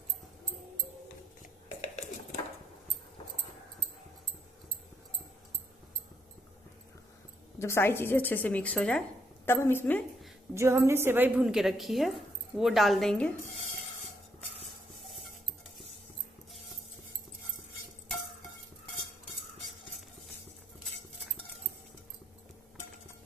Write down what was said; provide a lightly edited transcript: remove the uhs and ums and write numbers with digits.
जब सारी चीज़ें अच्छे से मिक्स हो जाए तब हम इसमें जो हमने सेवई भून के रखी है वो डाल देंगे।